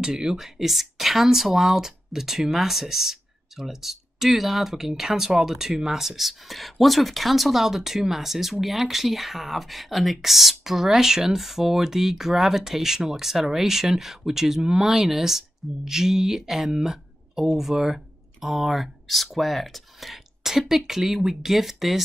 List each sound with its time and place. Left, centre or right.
0.0 s speech: centre
0.6 s speech: centre